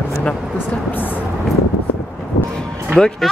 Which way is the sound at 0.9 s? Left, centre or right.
Left.